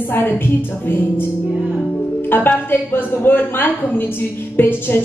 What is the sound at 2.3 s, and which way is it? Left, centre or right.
A woman's voice, left.